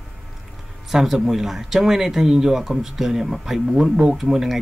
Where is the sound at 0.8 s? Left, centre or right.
Centre.